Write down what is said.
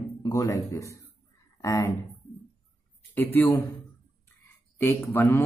Go like this. And if you take one more.